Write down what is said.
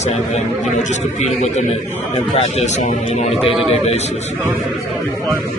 And just competing with them in practice on a day-to-day basis.